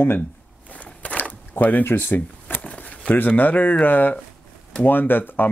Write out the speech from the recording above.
Woman. Quite interesting. There's another one that I'm